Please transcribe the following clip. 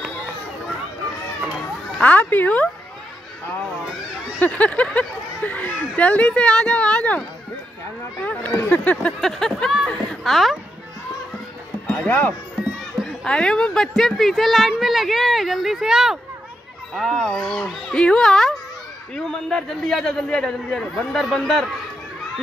आ पीहू, आओ। जल्दी से आ जाओ, आ जाओ। क्या नाटक कर रही है? आओ, आ जाओ। अरे वो बच्चे पीछे लाइन में लगे हैं, जल्दी से आओ। आओ पीहू, आओ। पीहू मंदर, जल्दी आ जाओ, जल्दी आ जाओ, जल्दी आ जाओ। बंदर बंदर।